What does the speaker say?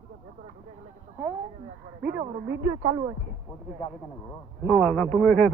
হ্যাঁ, ভিডিও করো, ভিডিও চালু আছে। না না, তুমি এখানে।